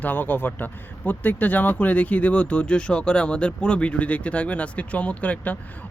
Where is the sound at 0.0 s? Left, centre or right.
Left.